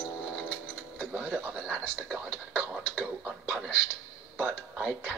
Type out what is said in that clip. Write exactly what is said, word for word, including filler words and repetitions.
The murder of a Lannister guard can't go unpunished. But I can.